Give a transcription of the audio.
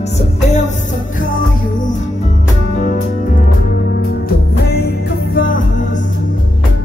So if I call you, don't make a fuss.